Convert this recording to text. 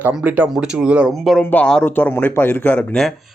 கம்ப்ளீட்டாக முடிச்சு கொடுக்கல ரொம்ப ரொம்ப ஆர்வத்தோட முனைப்பாக இருக்கார் அப்படின்னு.